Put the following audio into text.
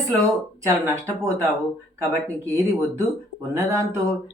లో చాలా నష్టపోతావు, కాబట్టి నీకు ఏది వద్దు, ఉన్నదాంతో.